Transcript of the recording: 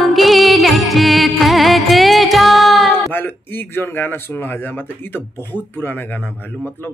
लचकत जाए। भाई लोग, ई जौन गाना सुनल है मतलब ई तो बहुत पुराना गाना भाई लोग, मतलब।